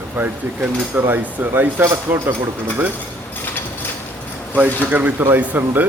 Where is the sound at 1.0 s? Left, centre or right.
Right.